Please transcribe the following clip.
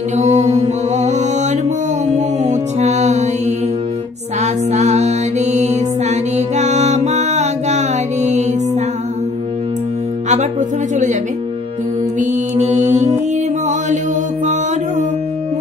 মর্ম মুছায়ে সা সা রে সা রে গা মা গা রে সা। আবার প্রথমে চলে যাবে। তুমি নির্মল করো।